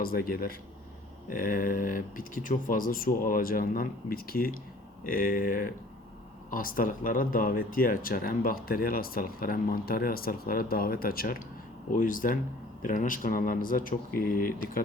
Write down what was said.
Fazla gelir. Bitki çok fazla su alacağından bitki hastalıklara davetiye açar. Hem bakteriyel hastalıklara hem mantari hastalıklara davet açar. O yüzden drenaj kanallarınıza çok dikkat.